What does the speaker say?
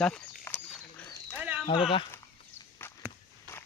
हा बघा.